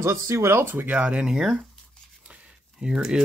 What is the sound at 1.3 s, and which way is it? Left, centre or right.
Speech, centre.